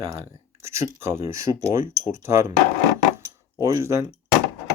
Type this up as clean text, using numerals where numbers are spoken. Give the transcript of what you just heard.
Yani küçük kalıyor. Şu boy kurtarmıyor. O yüzden.